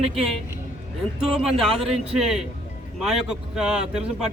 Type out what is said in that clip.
ఎంతో మంది ఆదరించి మా యొక్క తెలుగు పార్టీ.